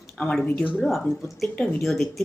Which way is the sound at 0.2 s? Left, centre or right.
Centre.